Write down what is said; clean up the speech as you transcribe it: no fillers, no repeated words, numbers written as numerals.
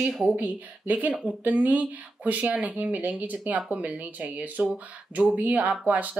होगी, लेकिन उतनी खुशियां नहीं मिलेंगी जितनी आपको मिलनी चाहिए। सो जो भी आपको आज